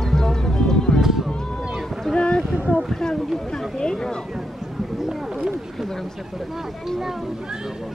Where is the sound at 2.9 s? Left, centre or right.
Left.